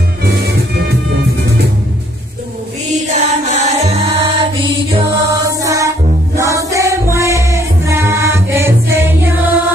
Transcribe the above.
Tu vida maravillosa nos demuestra que el Señor.